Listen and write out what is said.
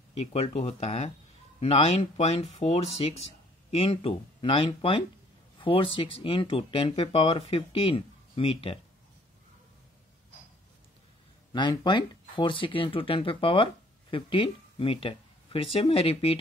Equal to होता है 9.46 into 9.46 into 10 पे power 15 metre, 9.46 into 10 पे पावर 15 मीटर। फिर से मैं रिपीट।